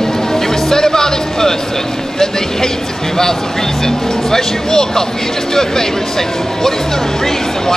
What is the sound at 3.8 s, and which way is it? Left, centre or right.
Speech, centre.